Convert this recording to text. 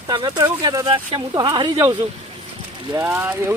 તમે તો એવું કહેતા હતા કે હું તો હારી જાઉં છું. લ્યા, એવું.